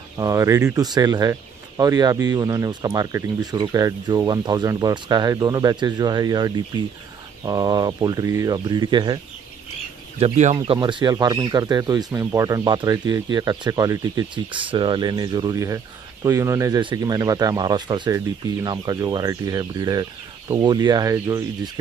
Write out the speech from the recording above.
Ready to cell है। और ये अभी उन्होंने उसका मार्केटिंग भी शुरू किया है जो 1000 बर्ड्स का है। दोनों बैचेस जो है यह DP poultry breed के है। जब भी हम कमर्शियल फार्मिंग करते हैं तो इसमें इम्पॉर्टेंट बात रहती है कि एक अच्छे क्वालिटी के चीक्स लेने ज़रूरी है। तो इन्होंने जैसे कि मैंने बताया महाराष्ट्र से डीपी नाम का जो वैरायटी है, ब्रीड है, तो वो लिया है जो जिसके।